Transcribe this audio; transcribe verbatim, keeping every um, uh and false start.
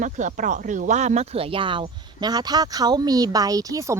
มะเขือเปราะหรือว่ามะเขือยาวนะคะ ถ้าเขามีใบที่สม